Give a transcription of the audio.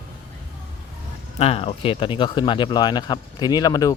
โอเค ตอนนี้ก็ขึ้นมาเรียบร้อยนะครับ ทีนี้เรามาดู